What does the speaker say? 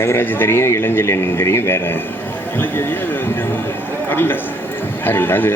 தேவராஜ் தெரியும், இளஞ்செழியன் தெரியும், வேற அருள்தாஸ். அருள்தாஸ்.